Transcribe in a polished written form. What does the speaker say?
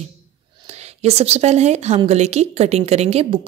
ये सबसे पहले है हम गले की कटिंग करेंगे।